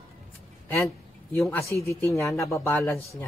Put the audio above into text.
And yung acidity niya, nababalance niya.